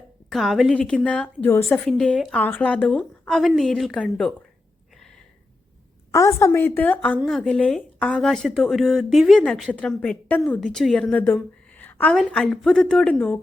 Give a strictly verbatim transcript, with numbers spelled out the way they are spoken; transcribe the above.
കാവലിരിക്കുന്ന ജോസഫിന്റെ ആഹ്ലാദവും അവൻ നേരിൽ കണ്ടു. ആ സമയത്ത് അങ്ങകലെ ആകാശത്ത് ഒരു ദിവ്യ നക്ഷത്രം പെട്ടെന്ന് ഉദിച്ചുയർന്നതും അവൻ അത്ഭുതത്തോടെ നോക്കി.